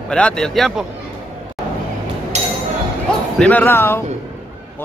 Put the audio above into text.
Espérate, el tiempo. Primer round.